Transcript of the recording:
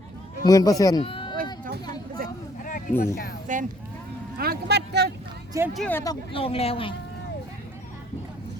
10,000% โอ้ย2,000% นี่ เซน ก็บัตรเขียนชื่อต้องลงแล้วไง